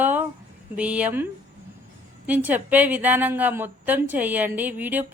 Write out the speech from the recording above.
బియ్యం నేను చెప్పే విధానంగా మొత్తం చేయండి. వీడియో.